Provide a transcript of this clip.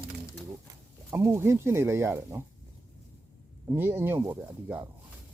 ဒီလိုအမှုခင်းဖြစ်နေလဲရတယ်နော်အမြင့်အညွန့်ပေါ့ဗျအဓိကတော့။